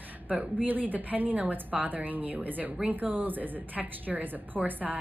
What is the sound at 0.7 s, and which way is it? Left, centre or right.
A woman's voice, right.